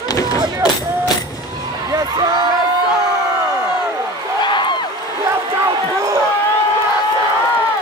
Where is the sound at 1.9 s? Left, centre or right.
Right.